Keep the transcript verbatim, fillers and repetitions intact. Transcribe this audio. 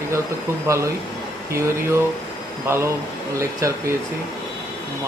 Practical তো খুব ভালোই, থিওরিও ভালো লেকচার পেয়েছি।